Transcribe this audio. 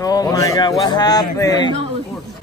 Oh my God, what happened?